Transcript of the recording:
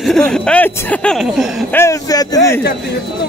अच्छा।